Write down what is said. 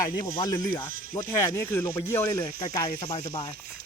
นี่ผมว่าเหลือๆรถแห่นี่คือลงไปเยี่ยวได้เลยไกลๆสบายๆ